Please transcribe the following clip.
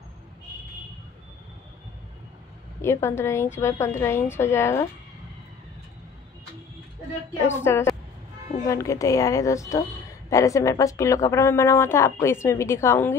ये 15 inch by 15 inch हो जाएगा। इस तरह से बन के तैयार है दोस्तों। पहले से मेरे पास पिलो कपड़ा में बना हुआ था, आपको इसमें भी दिखाऊंगी।